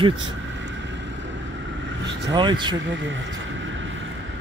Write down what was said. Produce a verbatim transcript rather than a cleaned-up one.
Žica. Šta li će ljudima to?